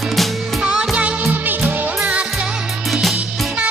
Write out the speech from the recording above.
พอใจไปดูหาดใจ